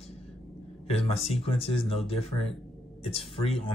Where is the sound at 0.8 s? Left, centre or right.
Left.